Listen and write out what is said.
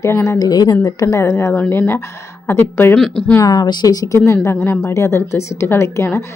അങ്ങനെ അധികം ഇരുന്നിട്ടുണ്ടായിരുന്നില്ല. അതുകൊണ്ട് തന്നെ അതിപ്പോഴും അവശേഷിക്കുന്നുണ്ട്. അങ്ങനെ അമ്പാടി അതെടുത്ത് വെച്ചിട്ട് കളിക്കുകയാണ്.